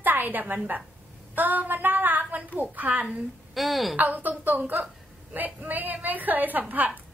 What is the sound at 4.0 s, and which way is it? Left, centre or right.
A woman's voice, right.